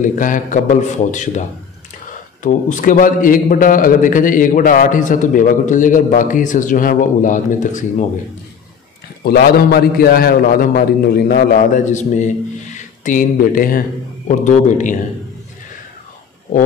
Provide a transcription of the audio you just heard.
लिखा है कबल फौत शुदा। तो उसके बाद एक बटा, अगर देखा जाए 1/8 हिस्सा तो बेवा को चल जाएगा, बाकी हिस्से जो हैं वो औलाद में तकसीम हो गए। औलाद हमारी क्या है? औलाद हमारी नरीना औलाद है जिसमें 3 बेटे हैं और 2 बेटियां हैं।